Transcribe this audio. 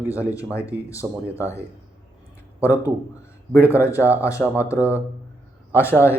झाल्याची माहिती समोर येत आहे. परंतु बीडकरांच्या आशा मात्र आशा आहे.